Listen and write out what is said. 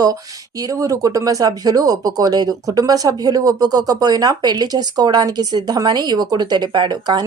ఇరువురు కుటుంబ సభ్యులు ఒప్పుకోలేదు. కుటుంబ సభ్యులు ఒప్పుకోకపోయినా పెళ్లి చేసుకోవడానికి సిద్ధమని యువకుడు తెలిపాడు. కానీ